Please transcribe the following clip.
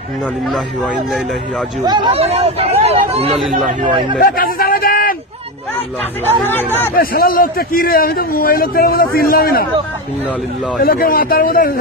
ইন্না লিল্লাহি ওয়া ইন্না ইলাইহি রাজিউন। ইন্না লিল্লাহি ওয়া ইন্না ইলাইহি। শালার লোকটা কি রে, আমি তো এই লোকটার মধ্যে চিনলামই না। ইন্না লিল্লাহি। এই লোকের মাথার মধ্যে।